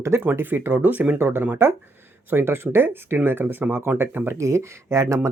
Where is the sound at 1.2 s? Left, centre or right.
Right.